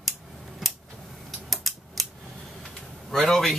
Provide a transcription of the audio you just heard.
Right over